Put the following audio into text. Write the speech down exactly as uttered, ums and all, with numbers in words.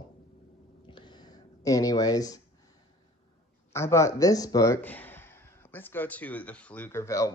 Anyways, I bought this book. Let's go to the Pflugerville.